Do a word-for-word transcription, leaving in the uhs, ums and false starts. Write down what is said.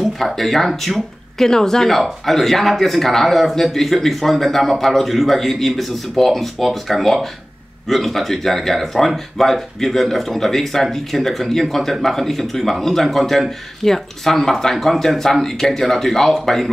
Jan Tube. Genau, San. Genau, also Jan hat jetzt einen Kanal eröffnet. Ich würde mich freuen, wenn da mal ein paar Leute rübergehen, ihn ein bisschen supporten. Sport ist kein Mord. Würden uns natürlich gerne, gerne freuen, weil wir werden öfter unterwegs sein. Die Kinder können ihren Content machen, ich und Trui machen unseren Content. Ja. San macht seinen Content. San, ihr kennt ihr natürlich auch, bei ihm.